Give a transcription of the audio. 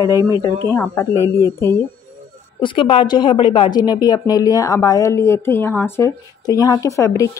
2.5 metre के यहाँ पर ले लिए थे ये। उसके बाद जो है बड़ी बाजी ने भी अपने लिए अबाया लिए थे यहाँ से। तो यहाँ के फैब्रिक।